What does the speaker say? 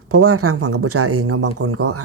เพราะว่าทางฝั่งกัมพูชาเองเนาะบางคนก็